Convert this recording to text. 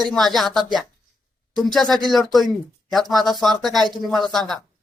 तरी माझ्या हातात द्या. तुमच्यासाठी लढतोय मी, यात माझा स्वार्थ काय तुम्ही मला सांगा.